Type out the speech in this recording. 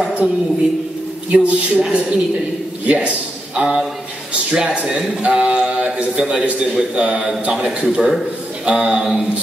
Stratton movie you shoot in Italy. Yes. Stratton is a film that I just did with Dominic Cooper.